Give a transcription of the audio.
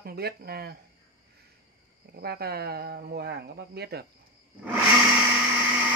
Không biết các bác mua hàng các bác biết được.